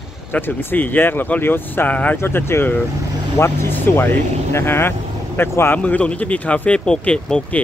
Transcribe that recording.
จะถึงสี่แยกแล้วก็เลี้ยวซ้ายก็จะเจอวัดที่สวยนะฮะแต่ขวามือตรงนี้จะมีคาเฟ่โปเกะโปเกะ